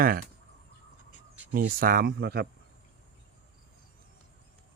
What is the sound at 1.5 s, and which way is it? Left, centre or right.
Speech, right.